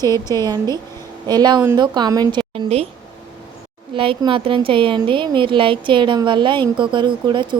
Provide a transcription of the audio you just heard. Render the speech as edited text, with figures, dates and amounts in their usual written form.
Share చేయండి. ఎలా ఉందో కామెంట్ చేయండి. లైక్ మాత్రం చేయండి. మీరు లైక్ చేయడం వల్ల ఇంకొకరు కూడా.